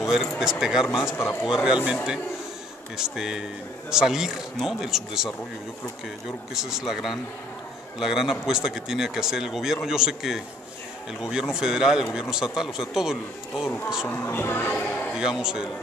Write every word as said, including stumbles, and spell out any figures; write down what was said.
Poder despegar más, para poder realmente este, salir, ¿no?, del subdesarrollo. Yo creo que, yo creo que esa es la gran, la gran apuesta que tiene que hacer el gobierno. Yo sé que el gobierno federal, el gobierno estatal, o sea, todo, el, todo lo que son, digamos, el,